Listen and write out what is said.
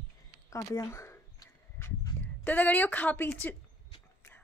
कहाँ पे जाऊँ? तो दगड़ियों खा पी।